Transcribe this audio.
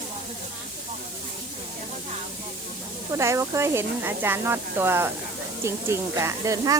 ผู้ใดว่าเคยเห็นอาจารย์น็อตตัวจริงๆกะเดินทาง